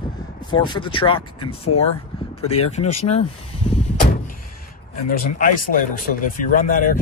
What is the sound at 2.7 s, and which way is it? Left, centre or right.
Speech, centre.